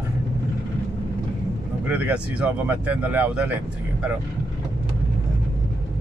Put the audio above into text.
Non credo che si risolva mettendo le auto elettriche, però.